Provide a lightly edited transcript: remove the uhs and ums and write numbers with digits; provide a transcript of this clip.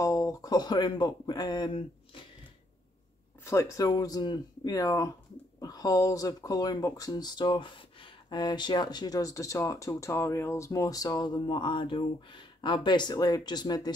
Haul colouring book flip throughs and, you know, hauls of colouring books and stuff. She does the tutorials more so than what I do. I basically just made this.